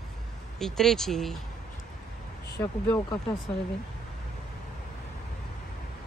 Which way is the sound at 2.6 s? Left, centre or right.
Centre.